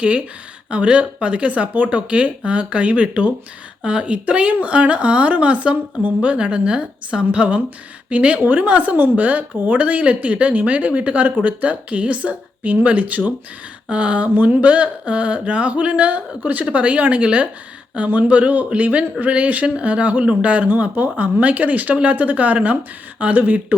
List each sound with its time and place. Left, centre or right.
0.7 s a woman's voice: right
8.4 s speech: right
8.6 s speech: right
20.7 s speech: right